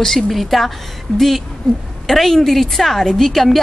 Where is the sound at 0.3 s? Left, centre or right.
Centre.